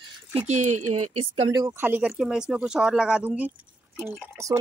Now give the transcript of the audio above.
क्योंकि इस गमले को खाली करके मैं इसमें कुछ और लगा दूंगी।